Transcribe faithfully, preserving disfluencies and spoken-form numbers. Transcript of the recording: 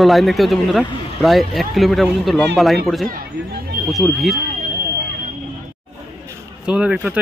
Line দেখতে পাচ্ছ বন্ধুরা, প্রায় এক কিলোমিটার পর্যন্ত লম্বা লাইন পড়েছে, প্রচুর ভিড়। তো বন্ধুরা দেখতে পাচ্ছ।